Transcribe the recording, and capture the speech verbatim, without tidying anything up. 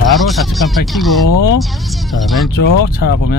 바로 좌측 깜빡이 켜고, 자, 왼쪽 차 보면.